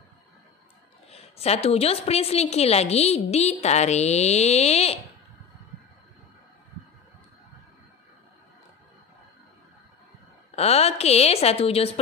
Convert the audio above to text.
Satu hujung spring slinky lagi ditarik. Okey, satu hujung